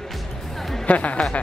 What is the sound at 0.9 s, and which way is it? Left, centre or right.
Speech, left.